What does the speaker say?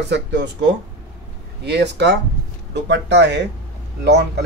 सकते हो उसको। ये इसका दुपट्टा है लॉन।